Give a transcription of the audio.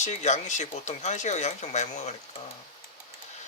양식, 보통 한식하고 양식 많이 먹으니까.